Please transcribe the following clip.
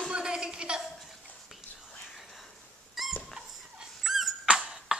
My God.